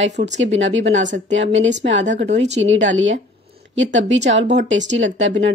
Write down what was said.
Dry fruits के बिना भी बना सकते हैं। अब मैंने इसमें आधा कटोरी चीनी डाली है। ये तब भी चावल बहुत टेस्टी लगता है बिना।